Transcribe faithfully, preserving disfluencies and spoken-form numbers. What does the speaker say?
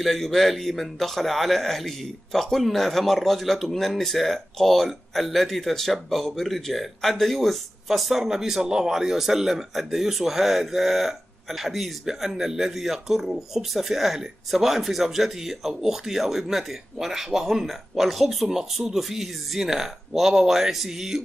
لا يبالي من دخل على أهله. فقلنا: فما الرجلة من النساء؟ قال: التي تتشبه بالرجال. الديوث، فسر النبي صلى الله عليه وسلم الديوث هذا الحديث بأن الذي يقر الخبث في أهله، سواء في زوجته أو أخته أو ابنته ونحوهن. والخبث المقصود فيه الزنا وبواعثه.